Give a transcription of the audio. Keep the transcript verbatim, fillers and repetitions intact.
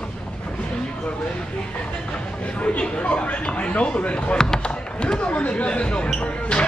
I know the red card. You're the one that doesn't know it.